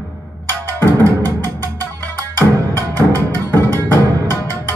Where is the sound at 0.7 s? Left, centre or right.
Left.